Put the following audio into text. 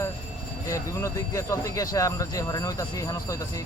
যে বিভিন্ন দিক দিয়ে চলতে গিয়ে সে আমরা যে হয়রানি হইতাছি, হেনস্থ হইতাছি।